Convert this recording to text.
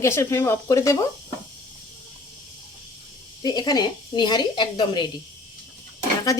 গ্যাসের flame of করে দেব। তো এখানে নিহারি একদম রেডি। ঢাকা।